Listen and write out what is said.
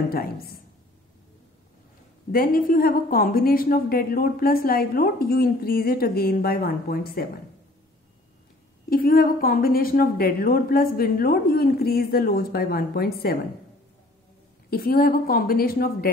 Times. Then if you have a combination of dead load plus live load, you increase it again by 1.7. If you have a combination of dead load plus wind load, you increase the loads by 1.7. If you have a combination of dead